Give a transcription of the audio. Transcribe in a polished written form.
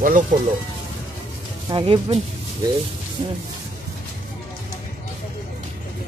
80. Lagi pun. Okay.